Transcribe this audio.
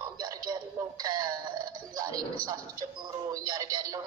እያደረገ ያለው፣ ከዛሬ ከሰዓት ጀምሮ እያደረገ ያለው።